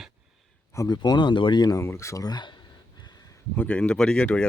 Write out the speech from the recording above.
அப்படி போனால் அந்த வழியை நான் உங்களுக்கு சொல்கிறேன். ஓகே, இந்த படிக்கட்டு வழியாக.